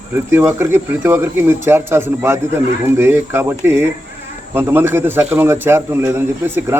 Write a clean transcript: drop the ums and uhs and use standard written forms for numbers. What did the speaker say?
ప్రతి ఒక్కరికి మీరు చేర్చాల్సిన బాధ్యత మీకు ఉంది. కాబట్టి కొంతమందికి అయితే సక్రమంగా చేరటం లేదని చెప్పేసి.